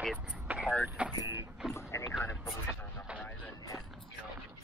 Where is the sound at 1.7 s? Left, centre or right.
Left.